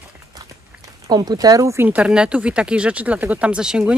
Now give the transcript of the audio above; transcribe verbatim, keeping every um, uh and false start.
Komputerów, internetów i takich rzeczy, dlatego tam zasięgu